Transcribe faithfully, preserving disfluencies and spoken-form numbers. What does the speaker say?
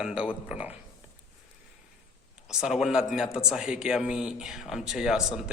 दंडवत प्रणाम. सर्वांना ज्ञातच आहे की आम्ही आमच्या या संत.